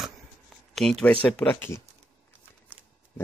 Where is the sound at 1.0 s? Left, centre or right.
Centre.